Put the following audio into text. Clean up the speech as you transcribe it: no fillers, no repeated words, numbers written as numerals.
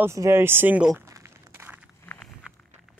Both very single.